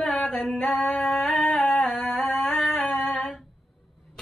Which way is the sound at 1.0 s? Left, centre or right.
Left.